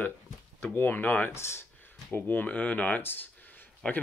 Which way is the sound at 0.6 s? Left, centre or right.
Left.